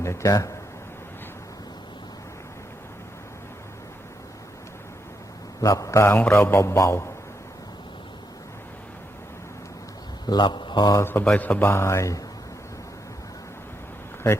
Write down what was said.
นะจ๊ะ หลับตาของเราเบาๆ หลับพอสบายๆ